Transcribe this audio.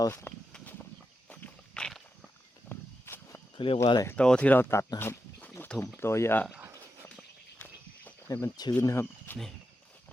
เขาเรียกว่าอะไรตอที่เราตัดนะครับ ถมตอหญ้า ให้มันชื้นนะครับนี่